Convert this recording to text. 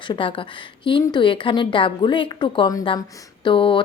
100 টাকা, কিন্তু এখানের ডাবগুলো একটু কম দাম। তো।